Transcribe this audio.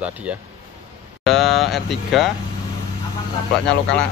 Tadi ya. Ada R3, nah, platnya lokal.